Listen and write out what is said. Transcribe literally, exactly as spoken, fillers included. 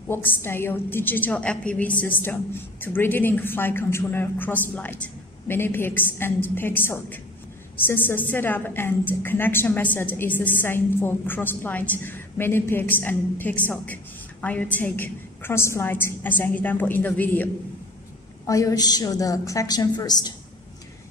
WorkStyle digital F P V system to RadiLink flight controller CrossFlight, MiniPIX, and Pixhawk. Since the setup and connection method is the same for CrossFlight, MiniPIX, and Pixhawk, I will take CrossFlight as an example in the video. I will show the connection first.